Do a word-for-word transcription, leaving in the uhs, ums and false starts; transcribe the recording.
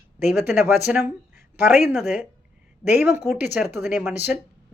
ദൈവത്തിന്റെ വചനം പറയുന്നത് ദൈവം കൂട്ടിച്ചേർത്തതിനെ മനുഷ്യൻ.